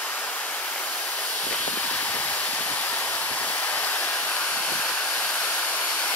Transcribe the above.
(no speech)